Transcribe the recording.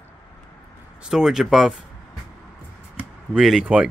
Storage above, really quite